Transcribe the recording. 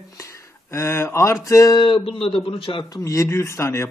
Artı bununla da bunu çarptım, 700 tane.